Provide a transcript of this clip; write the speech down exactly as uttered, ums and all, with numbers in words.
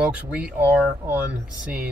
Folks, we are on scene.